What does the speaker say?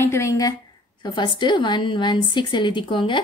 வைங்க. So first 116 எழுதிக்கோங்க.